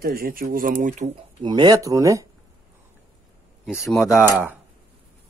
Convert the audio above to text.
A gente usa muito o metro, né? Em cima da.